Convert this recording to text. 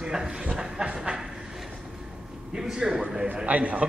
He was here one day. I know.